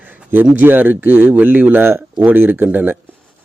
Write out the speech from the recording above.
எம்ஜிஆருக்கு வெள்ளி விழா ஓடியிருக்கின்றன.